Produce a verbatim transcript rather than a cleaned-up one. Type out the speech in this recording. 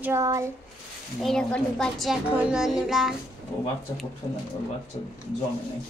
জল এইরকম ঢুকাচ্ছে এখন বন্ধুরা। ও বাচ্চা করছে না, ওর বাচ্চা জমে নেই।